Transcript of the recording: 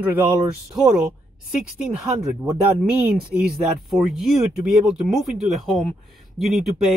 total, $1,600. What that means is that for you to be able to move into the home, you need to pay